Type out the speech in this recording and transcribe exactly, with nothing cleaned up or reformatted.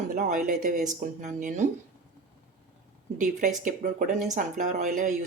అందులో ఆయిల్ అయితే వేసుకుంటున్నాను నేను. డీప్ ఫ్రైస్కి ఎప్పుడు కూడా నేను sunflower oil use.